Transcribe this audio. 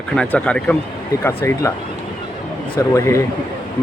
खणाचा कार्यक्रम एका साईडला सर्व हे.